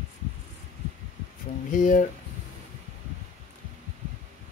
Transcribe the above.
From here.